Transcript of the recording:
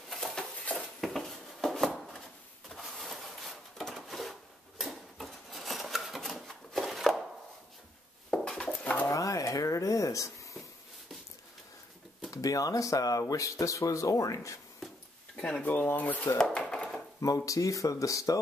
Alright, here it is. To be honest, I wish this was orange. To kind of go along with the motif of the stove.